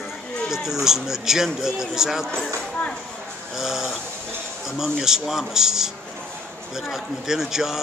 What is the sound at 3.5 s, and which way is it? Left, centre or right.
A man's voice, centre.